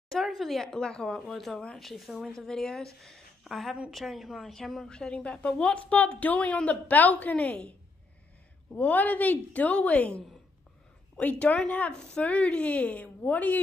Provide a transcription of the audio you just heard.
Sorry for the lack of uploads. I'm actually filming the videos. I haven't changed my camera setting back. But what's Bob doing on the balcony? What are they doing? We don't have food here. What are you